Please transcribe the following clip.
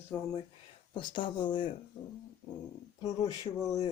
З вами поставили, пророщували.